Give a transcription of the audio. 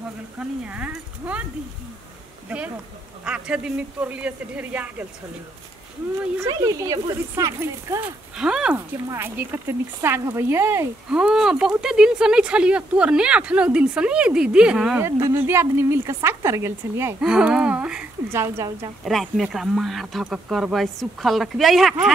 भऽ गेल कनिया। हाँ दीदी। देखो 8 दिन में तोड़लिए से ढेरिया गेल छलिए। चलि एलियै भौजी साग तोड़ि कऽ। हाँ। के माय गे कते नीक साग हबै यै। हाँ बहुते दिन से नहीं छलियै तोड़ने, 8-9 दिन से नहीं दीदी। हाँ दुनू दियादनी मिल के साग तर गेल छलियै। हाँ जाओ जाओ जाओ। रात में एकरा मार धऽ के करबै, सुखल रखबै, इहा।